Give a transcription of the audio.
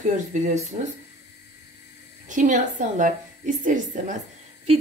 Yapıyoruz biliyorsunuz. Kimyasallar ister istemez.